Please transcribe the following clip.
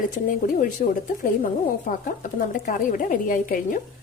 വെളിച്ചെണ്ണയും കൂടി ഒഴിച്ചു കൊടുത്ത് ഫ്ലെയിം അങ്ങ് ഓഫാക്കാം. അപ്പം നമ്മുടെ കറി ഇവിടെ റെഡിയായി കഴിഞ്ഞു.